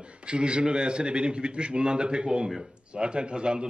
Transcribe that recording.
Şu rujunu versene, benimki bitmiş, bundan da pek olmuyor. Zaten kazandın.